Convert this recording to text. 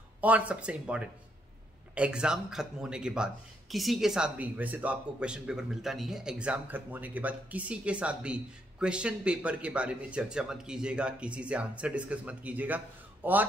और सबसे important, exam खत्म होने के बाद किसी के साथ भी, वैसे तो आपको क्वेश्चन पेपर मिलता नहीं है, एग्जाम खत्म होने के बाद किसी के साथ भी क्वेश्चन पेपर के बारे में चर्चा मत कीजिएगा, किसी से आंसर डिस्कस मत कीजिएगा। और